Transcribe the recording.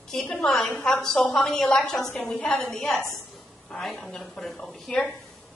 Keep in mind, how many electrons can we have in the S? All right, I'm going to put it over here.